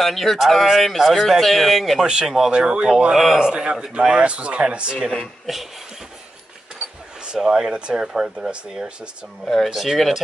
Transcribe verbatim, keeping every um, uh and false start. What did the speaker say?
On your time is your thing, and pushing while they were pulling. Joey wanted us to have the doors My ass was kind of skidding. So I got to tear apart the rest of the air system. All right, so you're gonna